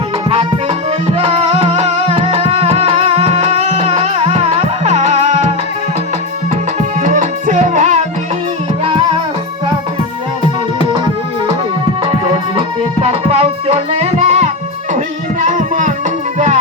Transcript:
হাতে লইয়া চলছে ভাবি রাস্তা দিয়া রে। চলিতে তার পাও চলে না, ওই না।